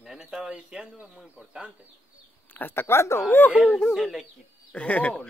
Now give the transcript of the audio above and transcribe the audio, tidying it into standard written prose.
Nene estaba diciendo es muy importante. ¿Hasta cuándo? A él se le quitó.